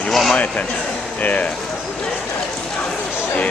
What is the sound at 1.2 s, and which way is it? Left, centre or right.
Speech, left.